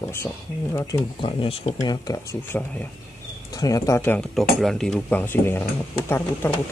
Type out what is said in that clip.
Gosok. Ini tadi bukanya skrupnya agak susah ya. Ternyata ada yang kedobelan di lubang sini ya. Putar.